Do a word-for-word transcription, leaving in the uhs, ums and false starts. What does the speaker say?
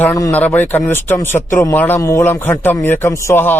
నరబలి కన్విష్టం శత్రు మరణం మూలం కంఠం ఏకం స్వాహ.